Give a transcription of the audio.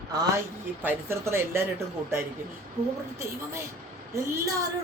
ഈ പരിസരത്തുള്ള എല്ലാവരുമായിട്ടും കൂട്ടായിരിക്കും. അപ്പോൾ പറഞ്ഞു, ദൈവമേ എല്ലാവരും.